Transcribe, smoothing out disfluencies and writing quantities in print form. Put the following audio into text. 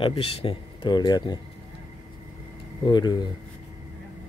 Habis nih, tuh lihat nih. Waduh.